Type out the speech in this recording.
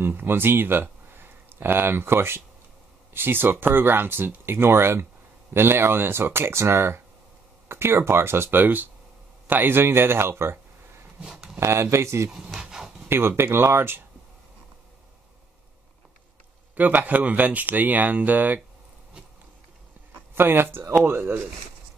Wants Eva. Of course, she's sort of programmed to ignore him. Then later on, it sort of clicks on her computer parts, I suppose. That he's only there to help her. And basically, people are big and large go back home eventually, and funny enough, all.